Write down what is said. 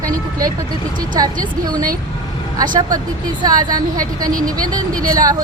ठिकाणी कुठल्याही पद्धतीचे चार्जेस घेऊ नये, अशा पद्धतीचं आज आम्ही ह्या ठिकाणी निवेदन दिलेलं आहोत.